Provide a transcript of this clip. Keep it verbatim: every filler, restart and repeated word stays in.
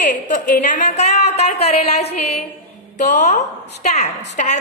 તો એનામાં કયા આકાર કરેલા છે? તો સ્ટાર. સ્ટાર.